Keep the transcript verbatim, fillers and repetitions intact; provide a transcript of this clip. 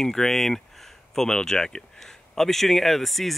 Grain full metal jacket. I'll be shooting it out of the C Z.